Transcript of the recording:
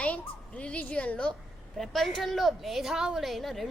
Science, రిలీజియన్లో ప్రపంచంలో మేధావులైన.